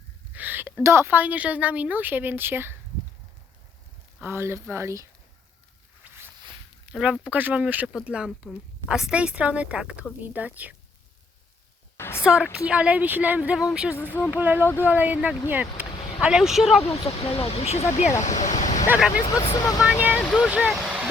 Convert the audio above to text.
Fajnie, że jest na minusie, więc się. Ale wali. Dobra, pokażę wam jeszcze pod lampą. A z tej strony tak to widać. Sorki, ale myślałem, wydawało mi się, że to są pole lodu, ale jednak nie. Ale już się robią sople lodu i się zabiera powoli. Dobra, więc podsumowanie duże.